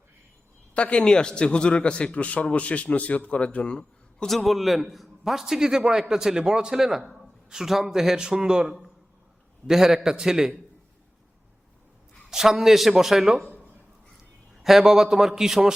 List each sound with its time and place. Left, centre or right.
0.7 s a man's voice: left
4.3 s a man's voice: centre
12.3 s a man's voice: centre
14.6 s a man's voice: centre